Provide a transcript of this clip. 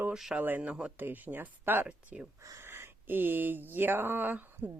Шаленого тижня стартів. І я